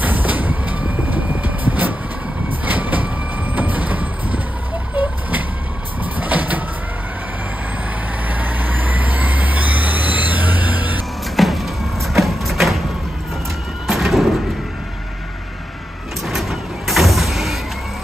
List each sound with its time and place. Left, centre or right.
0.0 s vehicle: right
6.1 s vehicle: right
8.3 s vehicle: right
11.3 s a sound: centre
13.8 s neigh: centre
16.3 s vehicle: centre